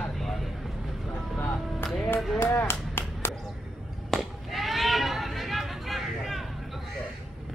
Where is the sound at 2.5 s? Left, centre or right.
Left.